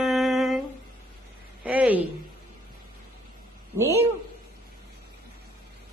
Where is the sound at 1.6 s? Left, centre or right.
Centre.